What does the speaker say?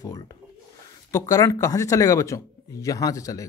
Volt. तो current कहाँ से चलेगा बच्चों? यहाँ से चलेगा।